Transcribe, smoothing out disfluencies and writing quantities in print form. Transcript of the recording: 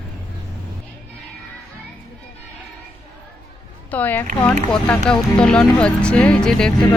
তো এখন পতাকা উত্তোলন হচ্ছে, এই যে দেখতে।